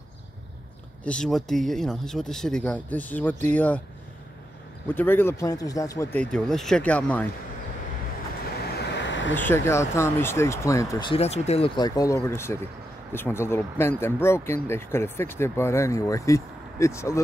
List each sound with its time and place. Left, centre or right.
1.0 s speech: centre
4.8 s speech: centre
6.3 s speech: centre
8.7 s vehicle: left
9.3 s speech: centre